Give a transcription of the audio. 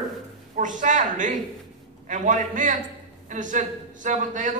For Saturday and what it meant, and it said seventh day of the